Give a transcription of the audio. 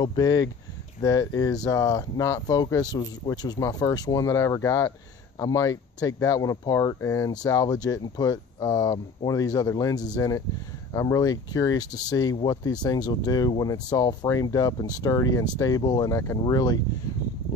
Big that is not focused, which was my first one that I ever got. I might take that one apart and salvage it and put one of these other lenses in it. I'm really curious to see what these things will do when it's all framed up and sturdy and stable, and I can really,